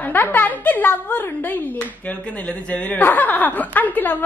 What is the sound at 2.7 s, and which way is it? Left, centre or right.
A woman's voice, centre.